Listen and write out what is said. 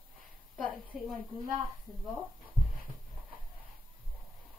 But I take my glasses off.